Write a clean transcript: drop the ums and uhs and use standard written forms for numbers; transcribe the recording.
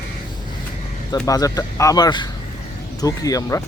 তার বাজারটা আবার ঢুকি আমরা।